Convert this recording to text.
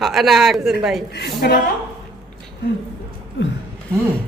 না হোসেন ভাই। হুম।